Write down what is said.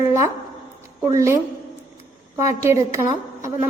ഉള്ളി വാട്ടിയെടുക്കണം. അപ്പം.